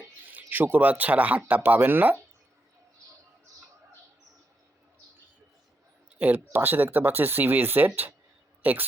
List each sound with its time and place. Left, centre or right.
0.3 s speech: right
6.1 s speech: right